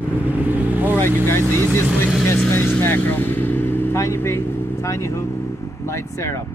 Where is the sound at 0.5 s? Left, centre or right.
Right.